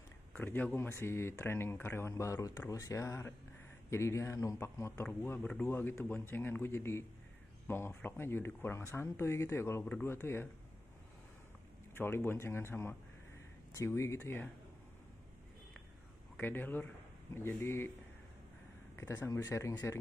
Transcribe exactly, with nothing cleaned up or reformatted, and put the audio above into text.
Kerja gue masih training karyawan baru terus ya. Jadi dia numpak motor gue berdua gitu, boncengan. Gue jadi mau ngevlognya jadi kurang santuy gitu ya kalau berdua tuh ya, kecuali boncengan sama Ciwi gitu ya. Oke deh lur, jadi kita sambil sharing-sharing.